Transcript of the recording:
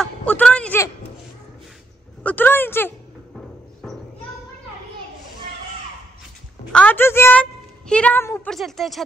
उतरो नीचे, उतरो नीचे। आ जाओ ज़ियान, हीरा हम ऊपर चलते हैं छत।